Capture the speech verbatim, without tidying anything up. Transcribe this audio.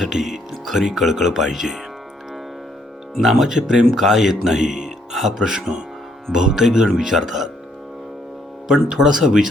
साठी खरी कळकळ पाहिजे. नामाचे प्रेम का येत नाही हा प्रश्न बहुतेक जण विचारतात, पण थोडासा विचार.